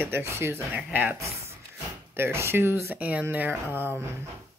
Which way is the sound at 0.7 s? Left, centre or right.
Right.